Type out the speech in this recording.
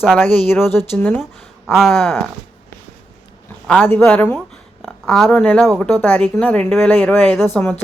అలాగే ఈరోజు వచ్చిందను ఆదివారము 6వ నెల 1వ తారీఖున 2025 సంవత్సరం.